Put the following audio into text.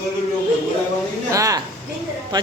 હા.